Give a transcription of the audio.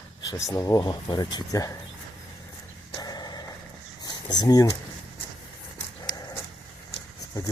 Щось нового, передчуття змін.